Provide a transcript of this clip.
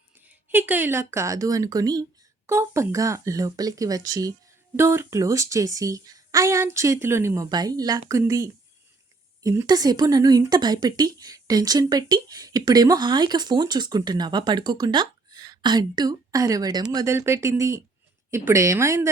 ఇక ఇలా కాదు అనుకుని కోపంగా లోపలికి వచ్చి డోర్ క్లోజ్ చేసి అయాన్ చేతిలోని మొబైల్ లాక్కుంది. ఇంతసేపు నన్ను ఇంత భయపెట్టి టెన్షన్ పెట్టి ఇప్పుడేమో హాయిగా ఫోన్ చూసుకుంటున్నావా పడుకోకుండా అంటూ అరవడం మొదలుపెట్టింది. ఇప్పుడేమైంది?